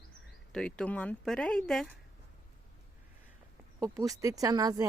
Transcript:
Той туман перейде, опуститься на землю.